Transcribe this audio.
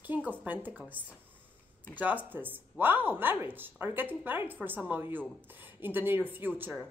King of Pentacles. Justice. Wow, marriage. Are you getting married for some of you in the near future?